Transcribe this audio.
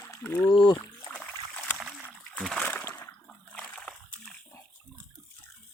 โอ้